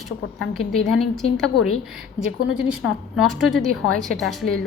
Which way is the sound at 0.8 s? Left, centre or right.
Centre.